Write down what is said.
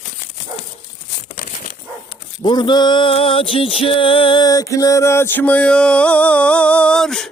Burada çiçekler açmıyor.